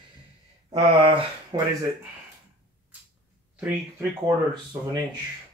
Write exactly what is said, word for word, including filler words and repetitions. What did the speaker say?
Uh, what is it? Three, three quarters of an inch.